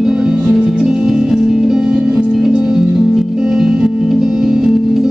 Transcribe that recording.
(no speech)